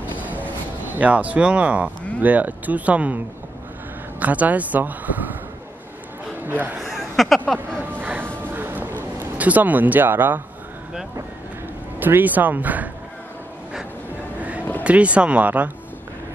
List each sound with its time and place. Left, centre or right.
0.9 s speech: centre
4.2 s speech: centre
6.4 s speech: right
6.9 s a sound: centre
7.9 s music: right
9.2 s speech: centre
12.0 s speech: right
14.8 s speech: centre